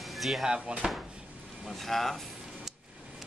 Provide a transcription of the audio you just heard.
Do you have 1/2? 1/2.